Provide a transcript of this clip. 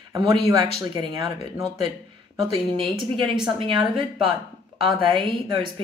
And what are you actually getting out of it? Not that you need to be getting something out of it, but are they, those